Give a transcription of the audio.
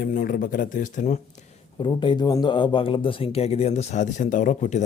ನೋಡ್ರಿ ಬೇಕಾದ್ರೆ ತಿಳಿಸ್ತೇನೆ. √5 ಒಂದು ಅಭಾಗಲಬ್ಧ ಸಂಖ್ಯೆ ಆಗಿದೆ ಎಂದು ಸಾಧಿಸಿ ಅಂತ ಅವರು ಕೊಟ್ಟಿದ್ದಾರೆ.